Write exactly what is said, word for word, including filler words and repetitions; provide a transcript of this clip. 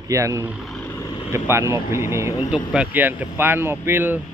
Bagian depan mobil ini, untuk bagian depan mobil.